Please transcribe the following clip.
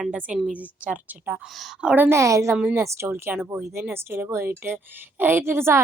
Saint Mary's church കേട്ടോ. അവിടെ നേരെ നമ്മൾ നെസ്റ്റോയിലേക്കാണ് പോയത്. നെസ്റ്റോയിൽ പോയിട്ട് ഇത്തിരി.